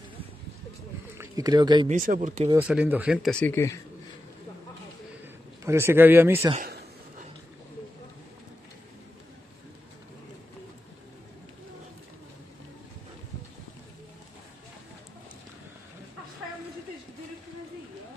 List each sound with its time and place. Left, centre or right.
1.1 s speech: centre
1.9 s speech: right
2.5 s speech: centre
5.7 s speech: centre
6.5 s a sound: right